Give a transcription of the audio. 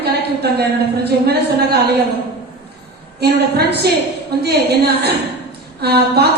கலக்கி விட்டாங்க என்னோட ஃப்ரெண்ட்ஸ். உண்மையில சொன்னாங்க அழுக வரும். என்னோட ஃப்ரெண்ட்ஸ் வந்து என்ன பார்க்க.